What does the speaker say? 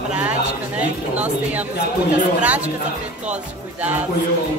Prática, né? Que nós tenhamos muitas práticas afetuosas de cuidados.